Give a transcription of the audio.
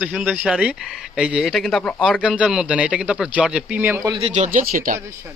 সুন্দর শাড়ি। এই যে এটা কিন্তু আপনার অর্গানজার মধ্যে না, এটা কিন্তু আপনার georgette, premium quality georgette সেটা।